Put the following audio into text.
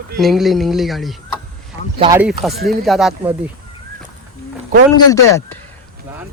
निघली निघली गाडी. गाडी फसलेली त्यात आतमध्ये. कोण गेलते यात?